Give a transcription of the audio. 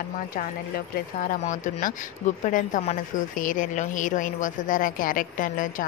ఛానల్లో ప్రసారమవుతున్న గుప్పెడంత మనసు సీరియల్లో హీరోయిన్ వసుధర క్యారెక్టర్లో.